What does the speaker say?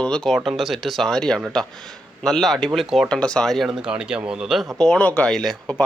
പോകുന്നത് കോട്ടന്റെ സെറ്റ് സാരിയാണ് കേട്ടോ. നല്ല അടിപൊളി കോട്ടന്റെ സാരിയാണെന്ന് കാണിക്കാൻ പോകുന്നത്. അപ്പോൾ ഓണമൊക്കെ ആയില്ലേ, അപ്പോൾ